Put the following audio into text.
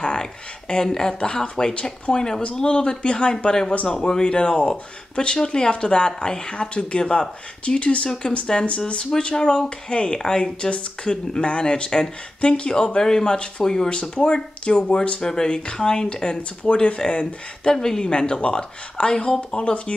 Pack. And at the halfway checkpoint I was a little bit behind, but I was not worried at all. But shortly after that I had to give up due to circumstances which are okay. I just couldn't manage. And thank you all very much for your support. Your words were very kind and supportive, and that really meant a lot. I hope all of you